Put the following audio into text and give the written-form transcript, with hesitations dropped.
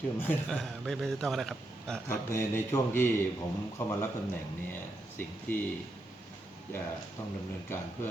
ชื่อไหม ไม่ต้องนะครับ ครับในช่วงที่ผมเข้ามารับตำแหน่งเนี่ยสิ่งที่ จะต้องดำเนินการเพื่อ